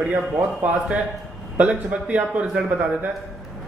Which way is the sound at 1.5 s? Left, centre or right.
Centre.